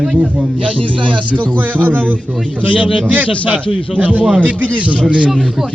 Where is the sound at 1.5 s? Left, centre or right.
Right.